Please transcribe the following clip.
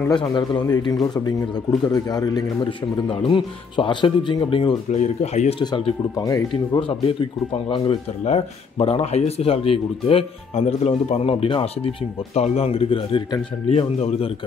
அந்த இடத்துல வந்து 18 crores அப்படிங்கிறத கொடுக்கறதுக்கு யாரும் இல்லைங்கிற மாதிரி விஷயம் இருந்தாலும், ஸோ அர்ஷ்தீப் சிங் அப்படிங்கிற ஒரு பிளேயருக்கு ஹையஸ்ட் சேலரி கொடுப்பாங்க. 18 crores அப்படியே தூக்கி கொடுப்பாங்களாங்கிறது தெரில. பட் ஆனால் ஹையஸ்ட் சேலரியை கொடுத்து அந்த இடத்துல வந்து பண்ணணும் அப்படின்னா அர்ஷதீப் சிங் ஒத்தாள் தான் அங்கே இருக்கிறாரு. ரிட்டன்ஷன்லேயே வந்து அவர் தான் இருக்கார்.